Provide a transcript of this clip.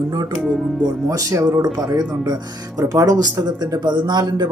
മുന്നോട്ട് പോകുമ്പോൾ മോശ അവരോട് പറയുന്നുണ്ട്, പുറപ്പാട് പുസ്തകത്തിന്റെ 14-ന്റെ.